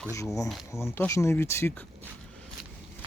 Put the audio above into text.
Покажу вам вантажний відсік.